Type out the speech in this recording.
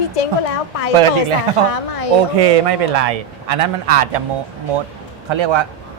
ที่เจ๊งก็แล้วไป เปิดอีกแล้ว สาขาใหม่ โอเคไม่เป็นไร อันนั้นมันอาจจะโมเขาเรียกว่า